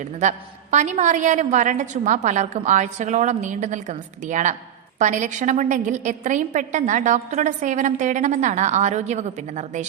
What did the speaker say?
പനി മാറിയാലും വരണ്ട ചുമ പലർക്കും ആഴ്ചകളോളം നീണ്ടു നിൽക്കുന്ന സ്ഥിതിയാണ്. പനി ലക്ഷണമുണ്ടെങ്കിൽ എത്രയും പെട്ടെന്ന് ഡോക്ടറുടെ സേവനം തേടണമെന്നാണ് ആരോഗ്യവകുപ്പിന്റെ നിർദ്ദേശം.